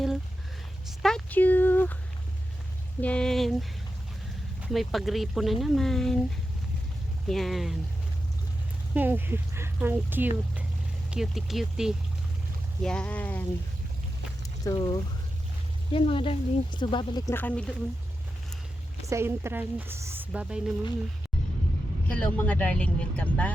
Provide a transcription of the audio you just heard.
Statue. Yan. May pagripo na naman. Yan. Ang cute. Cutie cutie. Yan. So, yan mga darling. So, babalik na kami doon sa entrance. Bye-bye na muna. Hello mga darling, welcome back.